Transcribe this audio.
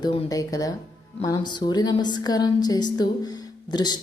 ఉంటాయి కదా. మనం సూర్య నమస్కారం చేస్తూ దృష్టి.